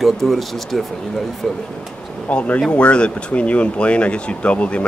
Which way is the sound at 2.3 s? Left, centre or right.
Left.